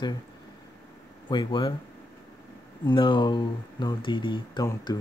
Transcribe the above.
Wait, what? No, no, Dee Dee, don't do